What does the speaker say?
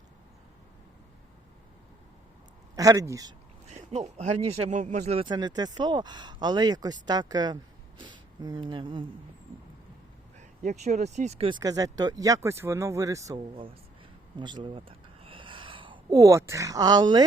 Гарніше. Ну, гарніше, можливо, це не те слово, але якось так, якщо російською сказати, то якось воно вирисовувалось. Можливо, так. От, але.